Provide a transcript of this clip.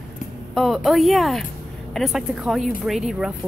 Oh yeah. I just like to call you Brady Ruffle.